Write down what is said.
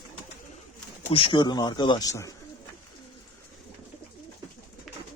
Kuş görün arkadaşlar.